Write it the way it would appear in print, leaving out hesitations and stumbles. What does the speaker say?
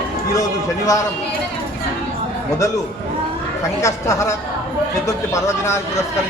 ఈరోజు శనివారం మొదలు సంకష్టహర చతుర్థి పర్వదినాన్ని పురస్కరించుకొని.